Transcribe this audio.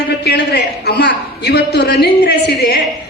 ಕೇಳಿದ್ರೆ, ಅಮ್ಮ ಇವತ್ತು ರನ್ನಿಂಗ್ ರೇಸ್ ಇದೆ.